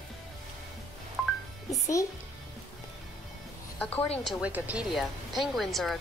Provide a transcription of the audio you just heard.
You see? According to Wikipedia, penguins are a